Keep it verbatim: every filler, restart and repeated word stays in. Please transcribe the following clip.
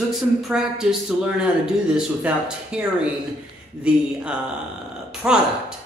Took some practice to learn how to do this without tearing the uh, product.